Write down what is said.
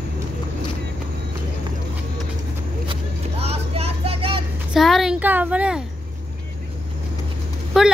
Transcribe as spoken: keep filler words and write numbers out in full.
Sir ఇంకా అవ్వలే. ఇప్పుడు.